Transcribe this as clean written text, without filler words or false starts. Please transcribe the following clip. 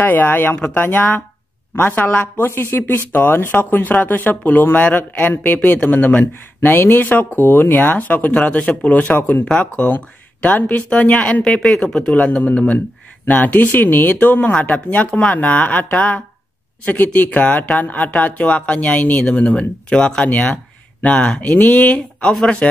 Saya yang bertanya masalah posisi piston Shogun 110 merek NPP teman-teman. Nah ini Shogun ya, Shogun 110 Shogun Bagong, dan pistonnya NPP kebetulan teman-teman. Nah di sini itu menghadapnya kemana? Ada segitiga dan ada coakannya ini teman-teman, coakannya. Nah ini oversize.